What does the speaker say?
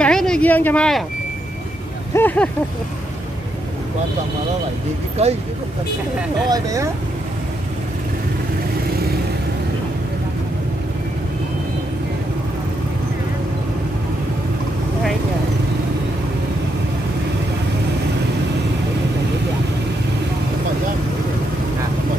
Bán đi kia 120 à? Quan trọng là nó phải vì cái cây chứ không cần to hay bé. Hay nhỉ.